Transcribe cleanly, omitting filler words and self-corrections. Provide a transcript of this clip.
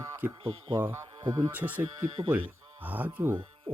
기법과 고분 채색 기법을 아주